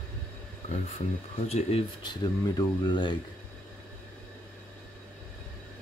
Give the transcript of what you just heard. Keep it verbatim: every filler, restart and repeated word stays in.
Go from the positive to the middle leg.